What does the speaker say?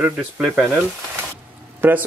Display panel. Press